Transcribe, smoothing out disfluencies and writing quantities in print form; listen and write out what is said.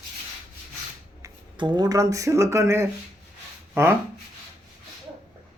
Powder ಅಂತ ಸಿಲ್ಕನೆ. ಹಾಂ.